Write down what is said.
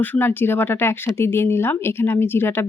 রসুন আর জিরা বাটাটা একসাথে দিয়ে নিলাম। এখানে আমি জিরাটা